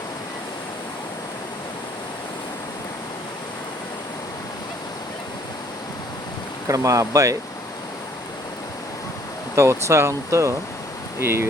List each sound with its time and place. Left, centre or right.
6.7 s speech: right
9.6 s speech: right